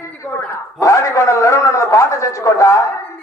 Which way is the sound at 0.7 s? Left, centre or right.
Left.